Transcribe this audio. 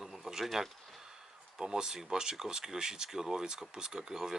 Wawrzyniak, pomocnik Błaszczykowski, Rosicki, Odłowiec, Kapustka, Krychowiak.